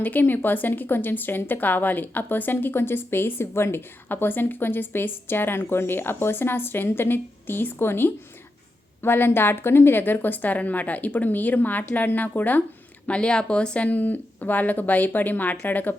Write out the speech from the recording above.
అందుకే మీ పర్సన్కి కొంచెం స్ట్రెంగ్త్ కావాలి. ఆ పర్సన్కి కొంచెం స్పేస్ ఇవ్వండి. ఆ పర్సన్కి కొంచెం స్పేస్ ఇచ్చారనుకోండి, ఆ పర్సన్ ఆ స్ట్రెంగ్త్ని తీసుకొని వాళ్ళని దాటుకొని మీ దగ్గరకు వస్తారనమాట. ఇప్పుడు మీరు మాట్లాడినా కూడా మళ్ళీ ఆ పర్సన్ వాళ్ళకు భయపడి మాట్లాడక.